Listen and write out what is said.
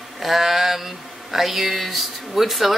I used wood filler.